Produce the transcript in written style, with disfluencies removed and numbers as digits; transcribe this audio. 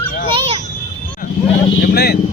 એમ નહીં.